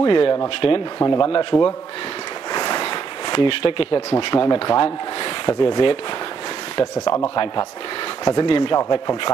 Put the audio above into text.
Hier ja noch stehen, meine Wanderschuhe. Die stecke ich jetzt noch schnell mit rein, dass ihr seht, dass das auch noch reinpasst. Da sind die nämlich auch weg vom Schrank.